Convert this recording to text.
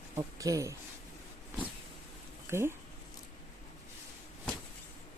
Okay. Okay.